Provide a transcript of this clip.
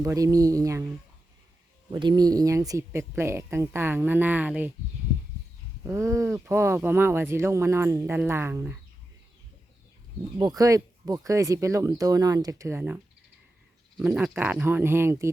บ่ได้มีอีหยัง บ่ได้มีอีหยังสิแปลกๆ ต่างๆ นานาเลย พอป้าเมาว่าสิลงมานอนด้านล่างนะ บ่เคยสิไปล้มโตนอนจักเทื่อเนาะ มันอากาศฮ้อนแฮงติด